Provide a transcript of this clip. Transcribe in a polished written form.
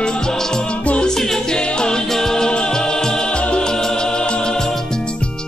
Hụ Chineke anya.